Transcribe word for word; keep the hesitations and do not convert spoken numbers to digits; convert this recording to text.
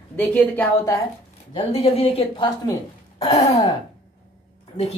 देखिए तो क्या होता है, जल्दी जल्दी देखिए फर्स्ट में देखिए।